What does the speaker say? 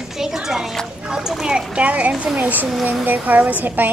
Jacob Denny helped gather information when their car was hit by